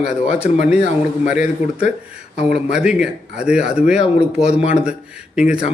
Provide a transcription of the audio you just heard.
அதை யோசனை பண்ணி அவங்களுக்கு மரியாதை கொடுத்து அவங்கள மதிங்க. அதுவே அவங்களுக்கு போதுமானது. நீங்கள்.